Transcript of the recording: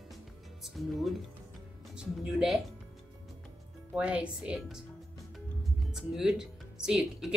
It's nude. It's nude. Why I said it's nude. So you